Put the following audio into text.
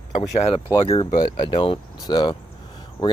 I wish I had a plugger, but I don't, so we're